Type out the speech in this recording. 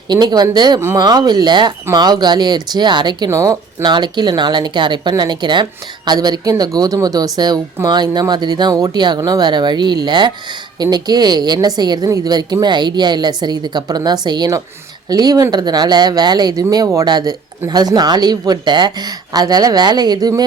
இன்றைக்கி வந்து மாவு இல்லை, மாவு காலி ஆயிடுச்சு, அரைக்கணும். நாளைக்கு இல்லை நாளான்னைக்கு அரைப்பேன்னு நினைக்கிறேன். அது வரைக்கும் இந்த கோதுமை தோசை, உப்புமா இந்த மாதிரி தான் ஓட்டி ஆகணும், வேறு வழி இல்லை. இன்றைக்கி என்ன செய்யறதுன்னு இது வரைக்குமே ஐடியா இல்லை. சரி, இதுக்கப்புறம் தான் செய்யணும். லீவுன்றதுனால வேலை எதுவுமே ஓடாது. நான் லீவ் போட்டேன், அதனால் வேலை எதுவுமே.